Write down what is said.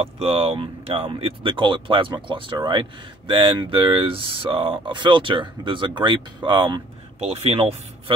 The they call it Plasmacluster, right? Then there's a filter. There's a grape polyphenol